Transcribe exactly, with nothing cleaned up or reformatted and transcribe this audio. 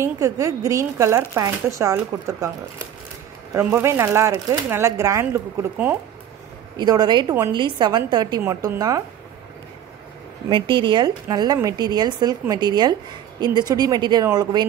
பிங்க்குக்கு green colour pant Shalu கொடுத்துருக்காங்க. ரொம்பவே நல்லா இருக்குது. நல்லா கிராண்ட் லுக்கு கொடுக்கும். இதோட rate only seven thirty மட்டும்தான். மெட்டீரியல் நல்ல material, silk material. இந்த சுடி மெட்டீரியல் உங்களுக்கு வேணும்.